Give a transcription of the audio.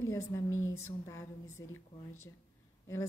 Na minha insondável misericórdia. Elas